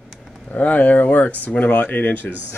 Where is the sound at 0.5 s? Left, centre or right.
Left.